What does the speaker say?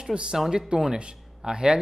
Construção de túneis. A